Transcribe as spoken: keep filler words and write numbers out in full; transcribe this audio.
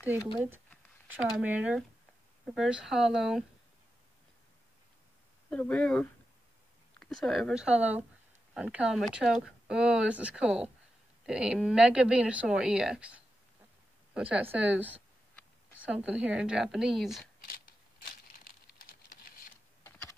Diglett, Charmander, Reverse Holo, the rare, sorry, Reverse Holo on Machoke. Oh, this is cool. Then a Mega Venusaur E X, which that says something here in Japanese.